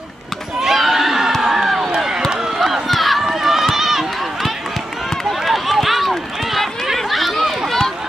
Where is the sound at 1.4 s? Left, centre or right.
Centre.